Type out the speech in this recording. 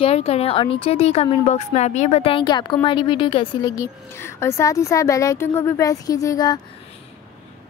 Share करें और नीचे दिए कमेंट बॉक्स में आप ये बताएं कि आपको हमारी वीडियो कैसी लगी और साथ ही साथ बेल आइकन को भी प्रेस कीजिएगा।